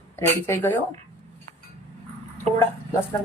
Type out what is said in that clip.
Ready થઈ ગયો. થોડા 10.